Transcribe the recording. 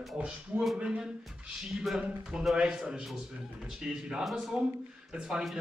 Auf Spur bringen, schieben und rechts eine Schussfinte. Jetzt stehe ich wieder andersrum. Jetzt fange ich wieder